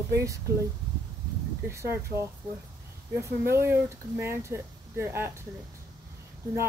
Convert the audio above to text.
Basically, it starts off with, you're familiar with the command to the accidents. Do not.